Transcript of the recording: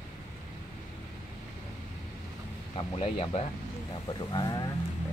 Kita mulai ya Mbak, kita berdoa.